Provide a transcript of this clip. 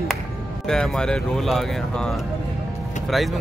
हमारे रोल आ गए। हाँ, फ्राइज।